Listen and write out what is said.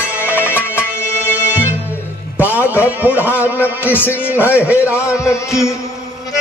बाघ बुढ़ान की सिंह हेरान की।